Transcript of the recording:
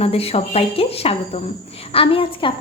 আপনাদের সবাইকে স্বাগতম। আমি আজকে।